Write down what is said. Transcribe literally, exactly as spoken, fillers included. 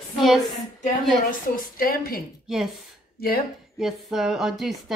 Yes. And down there I saw stamping. Yes. Yeah. Yes, so I do stamp.